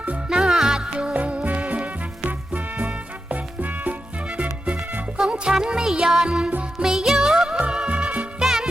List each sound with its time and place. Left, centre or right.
0.3 s music: centre
8.4 s music: centre